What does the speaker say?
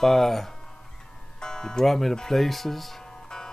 You brought me to places.